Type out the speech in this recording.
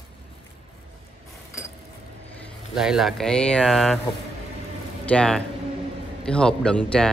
Đây là cái hộp trà, cái hộp đựng trà.